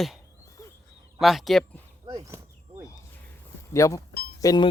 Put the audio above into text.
มาเก็บ เดี๋ยวเป็นมือ